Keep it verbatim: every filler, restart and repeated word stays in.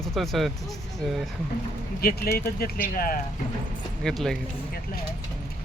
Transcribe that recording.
घेतलं, एकच घेतले का? घेतलंय, घेतलं. घेतलंय.